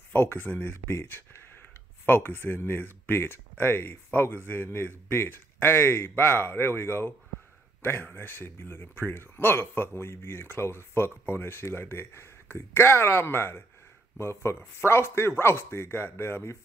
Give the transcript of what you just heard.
Focus in this bitch. Focus in this bitch. Hey, focus in this bitch. Hey, bow. There we go. Damn, that shit be looking pretty as a motherfucker when you be getting close as fuck up on that shit like that. Good God almighty. Motherfucker. Frosty Roasty, goddamn me.